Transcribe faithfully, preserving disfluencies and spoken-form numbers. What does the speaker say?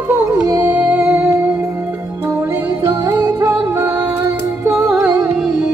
风烟，无力再灿烂再。